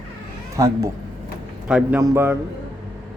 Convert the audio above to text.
থাকবো। 5 নাম্বার।